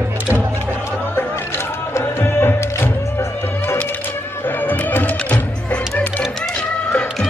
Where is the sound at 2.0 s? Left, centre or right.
Left.